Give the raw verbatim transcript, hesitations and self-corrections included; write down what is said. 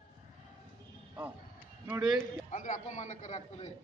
ಹಾ ನೋಡಿ, ಅಂದ್ರೆ ಅಪಮಾನಕರ ಆಗ್ತದೆ.